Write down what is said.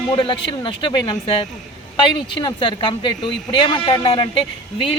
3 లక్షలు నష్టపోయినాం సార్. పైన ఇచ్చినాం సార్ కంప్లైంట్. ఇప్పుడు ఏమంటున్నారంటే వీళ్ళు.